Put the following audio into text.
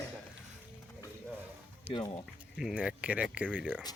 কিরকম? একের একের ভিডিও।